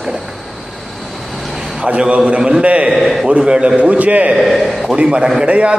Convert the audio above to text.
கிடக்கு. ராஜகோபுரம் இல்லை, ஒருவேளை பூஜை, கொடிமரம் கிடையாது.